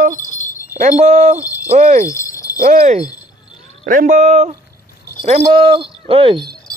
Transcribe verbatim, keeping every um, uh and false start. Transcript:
Rembo, woi, woi, Rembo, Rembo, woi.